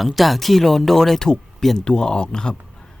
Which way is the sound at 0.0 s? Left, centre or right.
Centre.